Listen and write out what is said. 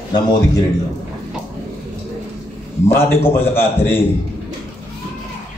Na mũthikĩrĩria, maandĩko moigaga atĩrĩrĩ.